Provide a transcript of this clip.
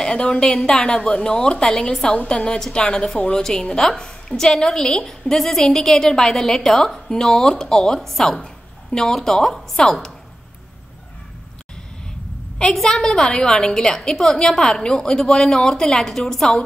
അതുകൊണ്ട് എന്താണ് നോർത്ത് അല്ലെങ്കിൽ സൗത്ത് എന്ന് വെച്ചിട്ടാണ് അത് ഫോളോ ചെയ്യുന്നത്. Generally this is indicated by the letter north or south, north or south. Example പറയുവാണെങ്കിൽ ഇപ്പോൾ ഞാൻ പറഞ്ഞു ഇതുപോലെ north latitude south.